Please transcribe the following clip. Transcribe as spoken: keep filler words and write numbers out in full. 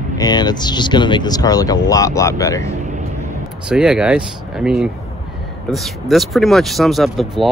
And it's just gonna make this car look a lot, lot better. So yeah, guys, I mean, this, this pretty much sums up the vlog.